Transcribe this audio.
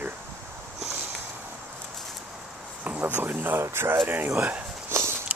I'm gonna fucking try it anyway.